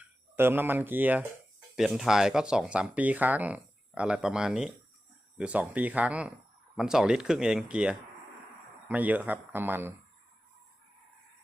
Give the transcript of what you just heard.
เติมน้ำมันเกียร์ เปลี่ยนถ่ายก็2-3 ปีครั้ง อะไรประมาณนี้ หรือ2 ปีครั้ง มัน2 ลิตรครึ่งเองเกียร์ ไม่เยอะครับน้ำมัน